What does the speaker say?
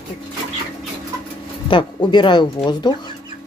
Так, убираю воздух.